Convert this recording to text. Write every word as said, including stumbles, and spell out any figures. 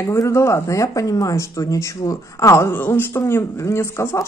Я говорю, да ладно, я понимаю, что ничего. А, он что мне, мне сказал,